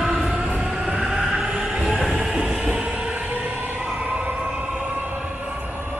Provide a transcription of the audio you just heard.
(no speech)